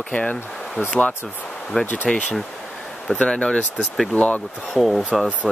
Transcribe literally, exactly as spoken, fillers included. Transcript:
Can. There's lots of vegetation, but then I noticed this big log with the hole, so I was like,